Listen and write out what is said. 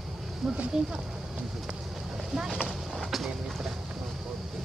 មួយប្រទេសក៏ មានវាត្រាស់ក្នុង។